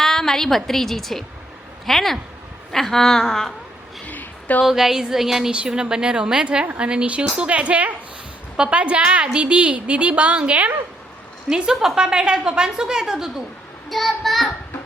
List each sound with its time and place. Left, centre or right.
0.0 s a woman's voice: centre
4.0 s a sound: left
4.6 s a woman's voice: centre; by 10.8 s right
11.4 s a woman's voice: centre
13.9 s a child's voice: centre